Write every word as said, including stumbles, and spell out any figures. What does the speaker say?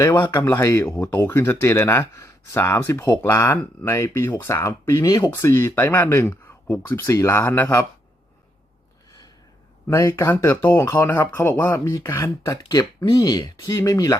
ได้ว่ากำไรโอ้โหโตขึ้นชัดเจนเลยนะ สามสิบหก ล้านในปี หกสิบสาม ปีนี้ หกสิบสี่ ไตรมาสหนึ่ง หกสิบสี่ ล้านนะครับ ในการเติบโตของเขานะครับ เขาบอกว่ามีการจัดเก็บหนี้ที่ไม่มีหลัก